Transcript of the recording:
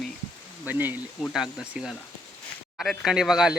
ಬನ್ನಿ, ಇಲ್ಲಿ ಊಟ ಆಗ್ತಾ ಸಿಗಲ್ಲ. ಕಾರ್ ಎತ್ಕೊಂಡು ಇವಾಗ ಅಲ್ಲಿ.